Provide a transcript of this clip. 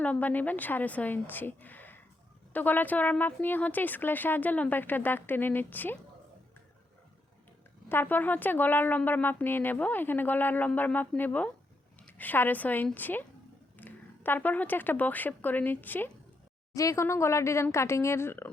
লম্বা নেবেন 6.5 ইঞ্চি। তো গলা চওড়ার মাপ নিয়ে হচ্ছে স্কেলের সাহায্যে লম্বা একটা দাগ টেনে নিচ্ছি। তারপর হচ্ছে গলার লম্বার মাপ নিয়ে নেব। এখানে গলার লম্বার মাপ নেব 6.5 ইঞ্চি। তারপর হচ্ছে একটা বক্স শেপ করে নিচ্ছি। যে কোনো গলার ডিজাইন কাটিংয়ের।